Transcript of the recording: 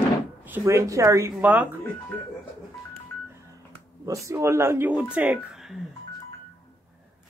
She going to carry it back. But see how long you will take.